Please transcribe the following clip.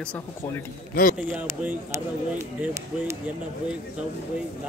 Of quality. 50, 60, 70, 80, 90.